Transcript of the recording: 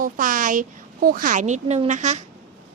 รไฟล์ผู้ขายนิดนึงนะคะ